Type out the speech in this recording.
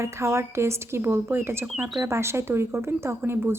আর খাওয়ার টেস্ট কি বলবো, এটা যখন আপনারা বাসায় তৈরি করবেন তখনই বুঝবেন।